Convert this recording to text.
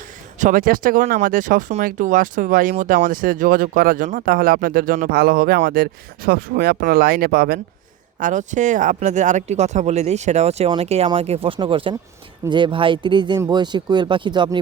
সবাই চেষ্টা করুন আমাদের সবসময় একটু হোয়াটসঅ্যাপ বা ইমোতে আমাদের সাথে যোগাযোগ করার জন্য, তাহলে আপনাদের জন্য ভালো হবে, আমাদের সবসময় আপনারা লাইনে পাবেন। আর হচ্ছে আপনাদের আরেকটি কথা বলে দিই, সেটা হচ্ছে অনেকেই আমাকে প্রশ্ন করছেন যে ভাই 30 দিন বয়সী কোয়েল পাখি তো আপনি